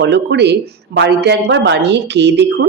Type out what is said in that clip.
Follow করে বাড়িতে একবার বানিয়ে খেয়ে দেখুন।